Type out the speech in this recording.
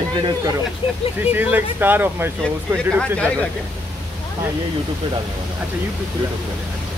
Introduce करो। She is like star of my show, उसको introduction जरूरत है। हाँ, ये यूट्यूब पे डालने वाला। अच्छा, यूट्यूब पे।